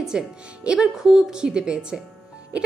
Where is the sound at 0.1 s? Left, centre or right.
Centre.